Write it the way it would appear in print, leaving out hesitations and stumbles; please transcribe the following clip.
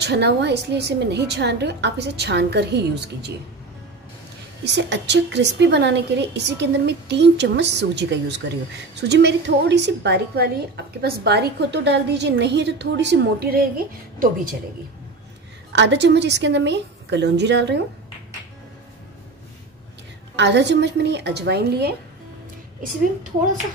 छना हुआ है इसलिए इसे मैं नहीं छान रही हूँ, आप इसे छान कर ही यूज़ कीजिए। इसे अच्छा क्रिस्पी बनाने के लिए इसी के अंदर मैं 3 चम्मच सूजी का यूज़ कर रही हूँ। सूजी मेरी थोड़ी सी बारीक वाली है, आपके पास बारीक हो तो डाल दीजिए, नहीं है तो थोड़ी सी मोटी रहेगी तो भी चलेगी। आधा चम्मच इसके अंदर मैं कलौंजी डाल रही हूँ। आधा चम्मच मैंने अजवाइन लिए। इसे भी हम थोड़ा सा